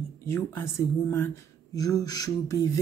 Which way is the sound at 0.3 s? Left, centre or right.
Centre.